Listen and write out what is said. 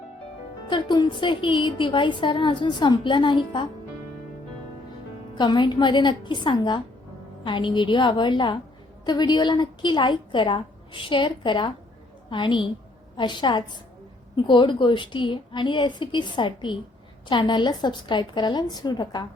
तर तुमचंही दिवाळी सारण अजून संपलं नाही का? कमेंटमध्ये नक्की सांगा आणि व्हिडिओ आवडला तर व्हिडिओला नक्की लाईक करा, शेअर करा आणि अशाच गोड गोष्टी आणि रेसिपीजसाठी चॅनलला सबस्क्राईब करायला विसरू नका.